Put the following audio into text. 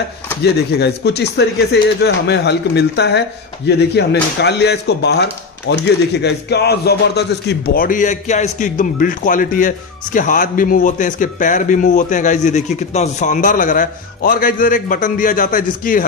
ये देखिए गाइस कुछ इस तरीके से ये जो है हमें हल्क मिलता है। ये देखिए हमने निकाल लिया इसको बाहर और ये देखिए गाइस क्या जबरदस्त इसकी बॉडी है, क्या इसकी एकदम बिल्ड क्वालिटी है। इसके हाथ भी मूव होते हैं, इसके पैर भी मूव होते हैं गाइस। ये देखिए कितना शानदार लग रहा है। और गाइस इधर एक बटन दिया जाता है जिसकी